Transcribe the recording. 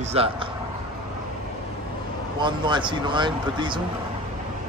Is that 1.99 per diesel?